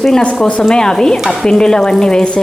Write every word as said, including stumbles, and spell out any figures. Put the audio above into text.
Crispiness కోసమే అవి ఆ పిండిలు అవన్నీ వేసే.